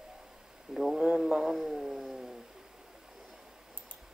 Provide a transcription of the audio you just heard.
Junge Mann.